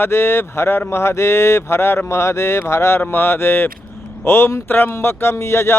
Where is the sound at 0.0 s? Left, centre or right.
Left.